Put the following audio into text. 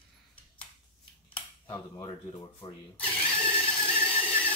Have the motor do the work for you.